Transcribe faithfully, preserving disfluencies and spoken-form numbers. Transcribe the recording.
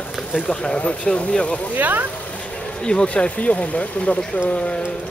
Ik dacht eigenlijk veel meer hoor. Ja? Iemand zei vierhonderd, omdat het uh,